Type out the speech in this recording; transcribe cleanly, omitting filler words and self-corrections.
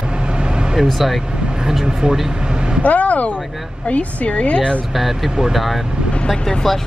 It was like 140. Oh, like that. Are you serious? Yeah, it was bad. People were dying. Like their flesh